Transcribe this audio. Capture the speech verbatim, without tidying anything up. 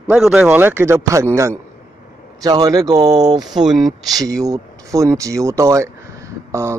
呢個地方咧叫做平銀，就係呢個寬潮寬潮帶啊。